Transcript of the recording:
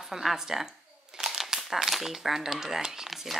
From Asda. That's the brand under there, you can see that.